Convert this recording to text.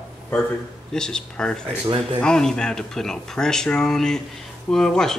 Perfect. This is perfect. Excelente. I don't even have to put no pressure on it. Well, watch.